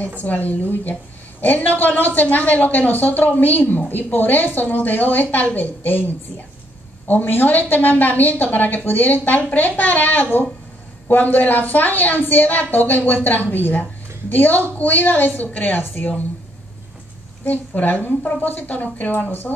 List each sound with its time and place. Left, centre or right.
0.2 s a woman's voice: left
17.5 s a woman's voice: left